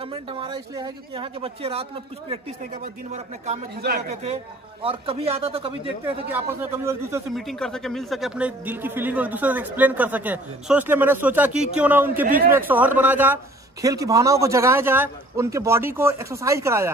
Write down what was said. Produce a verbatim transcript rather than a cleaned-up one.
Tournament हमारा इसलिए है क्योंकि यहाँ के बच्चे रात में कुछ प्रैक्टिस नहीं कर पाते, दिन भर अपने काम में झुके रहते थे और कभी आता तो कभी देखते थे कि आपस में कभी एक दूसरे से मीटिंग कर सके, मिल सके, अपने दिल की फीलिंग को एक दूसरे से एक्सप्लेन कर सके। सो इसलिए मैंने सोचा कि क्यों ना उनके बीच में एक सौहार्द बनाया जाए, खेल की भावनाओं को जगाया जाए, उनके बॉडी को एक्सरसाइज कराया जाए।